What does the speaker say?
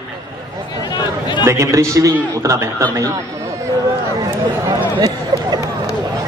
लेकिन रिसीविंग उतना बेहतर नहीं।